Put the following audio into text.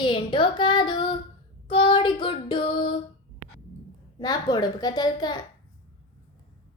ఏంటో కాదు, కోడిగుడ్డు. నా పొడుపు కథలు.